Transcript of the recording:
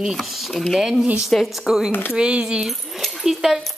Leash. And then he starts going crazy. He starts.